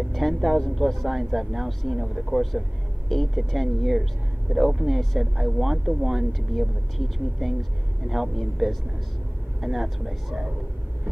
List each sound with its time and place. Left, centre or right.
0.1 s speech: centre